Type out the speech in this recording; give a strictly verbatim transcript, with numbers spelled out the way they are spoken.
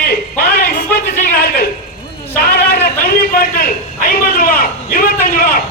பாலை உற்பத்தி செய்கிறார்கள். சாதாரண தண்ணி பாட்டில் ஐம்பது ரூபா, இருபத்தஞ்சு ரூபா.